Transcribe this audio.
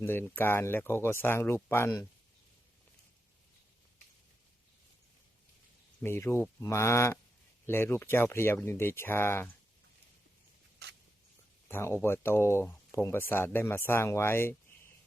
เนินการและเขาก็สร้างรูปปั้น มีรูปม้าและรูปเจ้าพระยาบดินทร์เดชา ทางอบต.พงประสาทได้มาสร้างไว้